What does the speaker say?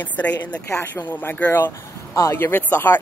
Today in the cash room with my girl, Yaritza Hart.